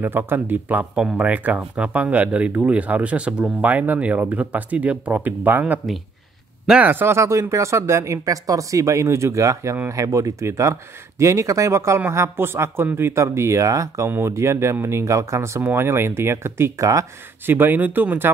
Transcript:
Token di platform mereka. Kenapa nggak dari dulu ya? Seharusnya sebelum Binance ya Robinhood pasti dia profit banget nih. Nah, salah satu influencer dan investor Shiba Inu juga yang heboh di Twitter, dia ini katanya bakal menghapus akun Twitter dia, kemudian dia meninggalkan semuanya lah intinya ketika Shiba Inu itu mencapai